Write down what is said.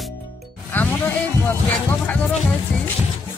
ଆମର ଏଇ ବେଙ୍ଗ ଭାଗର ହେଉଛି।